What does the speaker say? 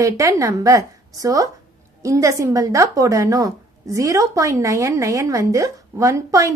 Number. So இந்த simple தான் போடணும். 0.99 வந்து 1.